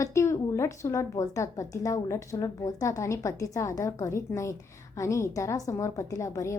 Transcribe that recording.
पती उलटसुलट बोलतात, पतीला उलटसुलट बोलतात आणि पतीचा आदर करीत नाहीत आणि इतरांसमोर पतीला बरे.